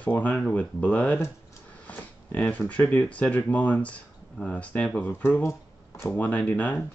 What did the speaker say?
400 with blood. And from Tribute, Cedric Mullins, stamp of approval for 199.